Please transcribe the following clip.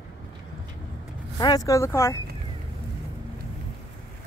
All right, let's go to the car.